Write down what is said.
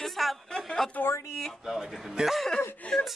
Just have authority. Yes.